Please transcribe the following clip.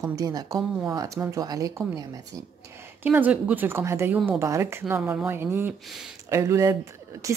دينكم واتممت عليكم نعمتي. كما قلت لكم هذا يوم مبارك، normalement يعني الولاد كي.